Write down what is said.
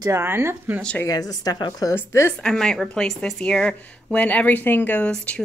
Done. I'm gonna show you guys this stuff up close. This I might replace this year when everything goes to